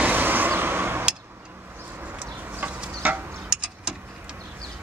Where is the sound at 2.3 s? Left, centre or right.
Right.